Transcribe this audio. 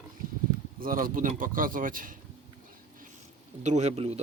Зараз будемо показувати друге блюдо.